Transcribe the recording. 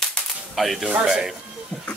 How you doing, babe?